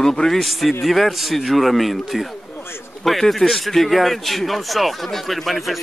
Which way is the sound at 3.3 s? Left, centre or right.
Centre.